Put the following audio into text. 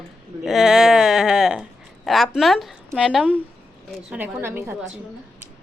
হ্যাঁ হ্যাঁ। আর আপনার ম্যাডাম? আর এখন আমি খাচ্ছি।